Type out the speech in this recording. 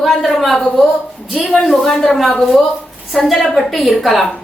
முகாந்திரமாகவோ ஜீவன் முகாந்திரமாகவோ சஞ்சலப்பட்டு இருக்கலாம்.